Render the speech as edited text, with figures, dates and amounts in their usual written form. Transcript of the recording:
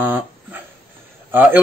It